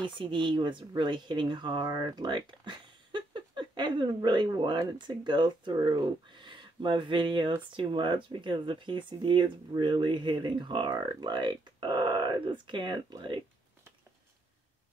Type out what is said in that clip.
PCD was really hitting hard. Like, I haven't really wanted to go through my videos too much because the PCD is really hitting hard. Like, I just can't, like.